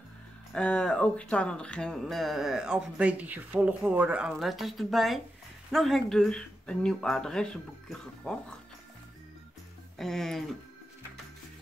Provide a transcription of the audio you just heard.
Ook staan er geen alfabetische volgorde aan letters erbij. Nou heb ik dus een nieuw adressenboekje gekocht. En